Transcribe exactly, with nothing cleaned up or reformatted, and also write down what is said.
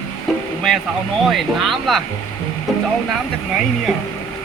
แม่สาวน้อย น้ำล่ะ จะเอาน้ำจากไหนเนี่ย